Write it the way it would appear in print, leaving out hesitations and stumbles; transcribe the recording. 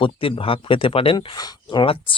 ভাগ পেতে পারেন। আজ।